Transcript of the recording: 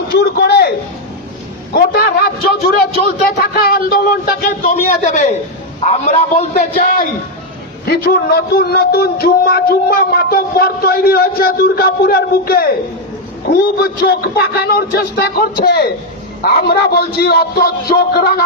ভাঙচুর করে গোটা রাজ্য জুড়ে চলতে থাকা আন্দোলনটাকে দমিয়ে দেবে। আমরা বলতে চাই, কিছু নতুন নতুন জুম্মা জুম্মা মাতব্বর তৈরি হয়েছে দুর্গাপুরের বুকে, খুব চোখ পাকানোর চেষ্টা করছে। আমরা বলছি, অত চোখ রাঙা।